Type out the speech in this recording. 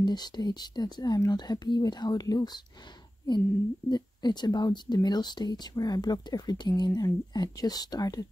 In this stage that I'm not happy with how it looks. It's about the middle stage where I blocked everything in and I just started.